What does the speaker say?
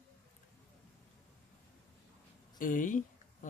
এই।